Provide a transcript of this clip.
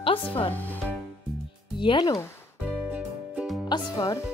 أصفر، yellow، أصفر.